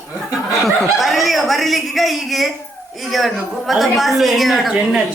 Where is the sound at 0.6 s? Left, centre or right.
Centre.